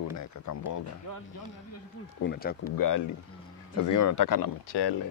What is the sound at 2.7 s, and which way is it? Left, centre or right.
Speech, left.